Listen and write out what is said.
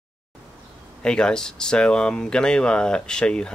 Hey guys, so I'm going to show you